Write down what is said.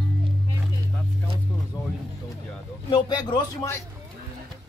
Tá descalço com o anzol ali no chão, viado, ó. Meu pé é grosso demais.